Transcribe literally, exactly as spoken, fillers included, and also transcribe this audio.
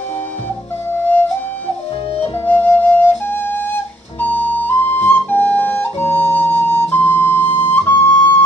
(no speech)